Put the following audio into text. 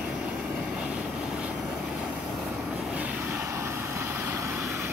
(no speech)